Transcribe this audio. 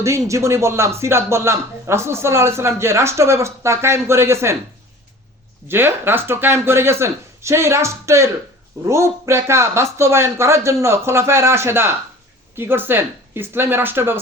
দিন জীবনী বললাম, সিরাত বললাম, রাসূল সাল্লাল্লাহু আলাইহি সাল্লাম যে রাষ্ট্র ব্যবস্থা কায়েম করে গেছেন, যে রাষ্ট্র কায়েম করে গেছেন, সেই রাষ্ট্রের রূপরেখা বাস্তবায়ন করার জন্য খোলাফায়ে রাশেদা কি করছেন? ইসলামী রাষ্ট্র ব্যবস্থা।